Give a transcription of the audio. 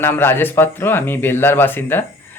নাম রাজেশ পাত্র, আমি বেলদার বাসিন্দা।